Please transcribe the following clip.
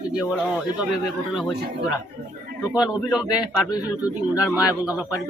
যে এভাবে এভাবে ঘটনা হয়েছে কী করা। তখন অবিলম্বে পারভেজ হোসেন চৌধুরী, ওনার মা এবং আমরা পরিবার।